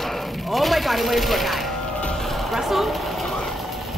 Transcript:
Oh my God, it went into a guy. Russell?